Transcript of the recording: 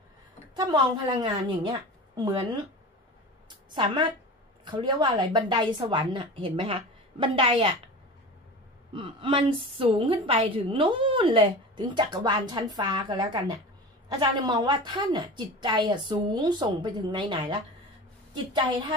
ถ้ามองพลังงานอย่างเงี้ยเหมือน สามารถเขาเรียกว่าอะไรบันไดสวรรค์น่ะเห็นไหมคะบันไดอ่ะ มันสูงขึ้นไปถึงนู่นเลยถึงจักรวาลชั้นฟ้ากันแล้วกันเนี่ยอาจารย์มองว่าท่านอ่ะจิตใจอ่ะสูงส่งไปถึงไหนๆแล้ว จิตใจท่าน